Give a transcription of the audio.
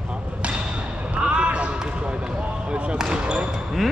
Huh? What's this one? Just join them. Oh, show me play?